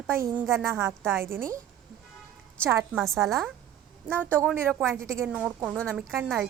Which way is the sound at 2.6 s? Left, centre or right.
Right.